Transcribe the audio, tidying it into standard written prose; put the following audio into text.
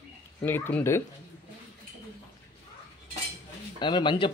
இன்றைக்கி துண்டு, அதே மாதிரி மஞ்சள்.